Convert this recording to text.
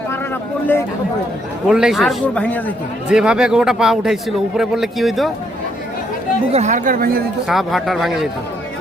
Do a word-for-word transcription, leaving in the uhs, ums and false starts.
পড়লেই শেষ। ভাঙিয়া যেত। যেভাবে গরুটা পা উঠাইছিল, উপরে পড়লে কি হইতো? বুকের হাড় ভেঙে দিত। সব হাড়টার ভাঙে যেত।